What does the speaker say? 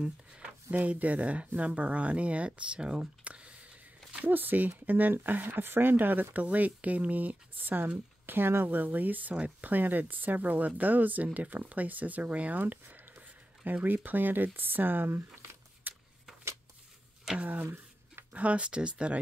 And they did a number on it, so we'll see. And then a friend out at the lake gave me some canna lilies, so I planted several of those in different places around. I replanted some hostas that I